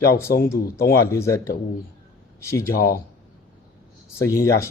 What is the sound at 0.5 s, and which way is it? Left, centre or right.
Speech, centre.